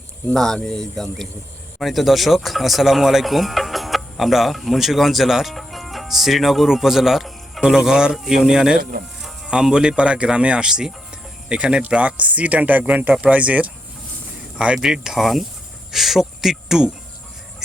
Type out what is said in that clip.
না, আমি এই দাম দেখিনি। সম্মানিত দর্শক, আসসালামু আলাইকুম। আমরা মুন্সিগঞ্জ জেলার শ্রীনগর উপজেলার ষোলঘর ইউনিয়নের আম্বলিপাড়া গ্রামে আসছি। এখানে ব্রাক seed and agro এন্টারপ্রাইজের হাইব্রিড ধান শক্তি 2।